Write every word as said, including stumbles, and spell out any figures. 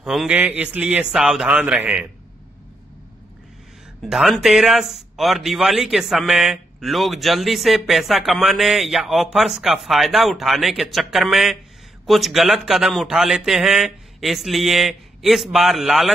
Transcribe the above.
होंगे, इसलिए सावधान रहें। धनतेरस और दिवाली के समय लोग जल्दी से पैसा कमाने या ऑफर्स का फायदा उठाने के चक्कर में कुछ गलत कदम उठा लेते हैं, इसलिए इस बार लालच।